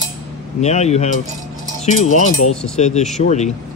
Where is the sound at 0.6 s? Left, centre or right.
Left.